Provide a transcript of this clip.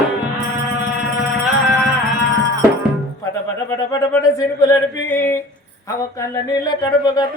పట పట పట పట పట సినుకులడిపి అవ కళ్ళ నీళ్ళ కడుపు.